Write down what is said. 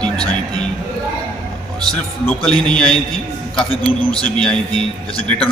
Teams आई थी और सिर्फ लोकल ही नहीं आई थी, काफ़ी दूर दूर से भी आई थी। जैसे ग्रेटर।